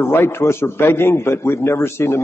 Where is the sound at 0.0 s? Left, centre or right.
Left.